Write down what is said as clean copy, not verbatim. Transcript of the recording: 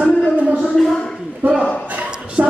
सामेल गर्न नसक्ला, तर।